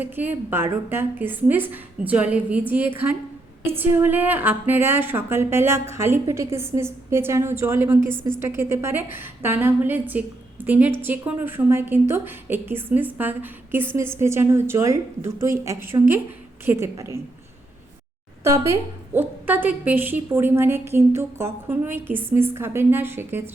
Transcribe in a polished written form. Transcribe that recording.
থেকে 12টা কিশমিশ জলে ভিজিয়ে খান। ইচ্ছে হলে আপনারা সকালবেলা খালি পেটে কিশমিশ ভেজানো জল এবং কিশমিশটা খেতে পারেন, তা না হলে দিনের যে কোনো সময় কিন্তু এই কিশমিশ বা কিশমিশ ভেজানো জল দুটোই একসঙ্গে খেতে পারেন। তবে অত্যাধিক বেশি পরিমাণে কিন্তু কখনোই কিশমিশ খাবেন না, সেক্ষেত্রে।